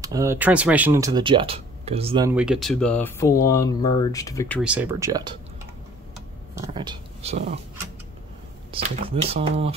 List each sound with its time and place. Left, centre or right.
0.0 s speech: centre
6.5 s speech: centre
8.7 s speech: centre